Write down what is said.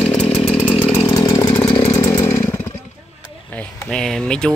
Đây, mấy chú.